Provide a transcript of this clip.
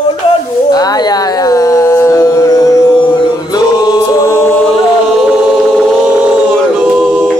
Ay, ay, ay.